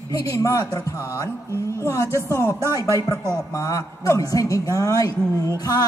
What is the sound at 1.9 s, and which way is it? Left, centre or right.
Speech, left.